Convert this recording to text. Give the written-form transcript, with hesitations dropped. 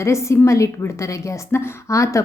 ಸಿಮ್ಮಲ್ಲಿ ಇಟ್ಬಿಡ್ತಾರೆ ಗ್ಯಾಸ್ನ. ಆ.